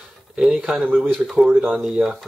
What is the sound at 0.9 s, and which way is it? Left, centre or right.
Speech, centre.